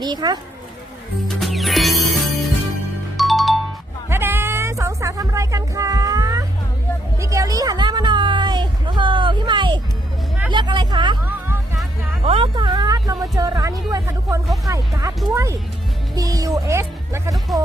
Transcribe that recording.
ดีคะ แม่แดงสองสาวทำอะไรกันคะ พี่เกลลี่หันหน้ามาหน่อย โอ้โห พี่ใหม่ เลือกอะไรคะ อ๋อการ์ดเรามาเจอร้านนี้ด้วยค่ะทุกคนเขาขายการ์ดด้วย BUS นะคะทุกค